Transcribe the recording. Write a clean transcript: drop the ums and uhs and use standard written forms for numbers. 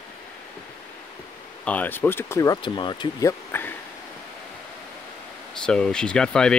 It's supposed to clear up tomorrow too. Yep. So she's got 5